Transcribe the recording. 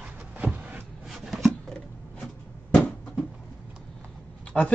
I